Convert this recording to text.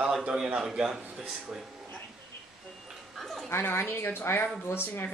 I like don't even have a gun, basically. I know, I need to go to. I have a ballistic knife.